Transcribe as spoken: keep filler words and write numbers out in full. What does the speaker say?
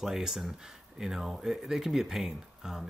Place, and you know, it, they can be a pain. Um,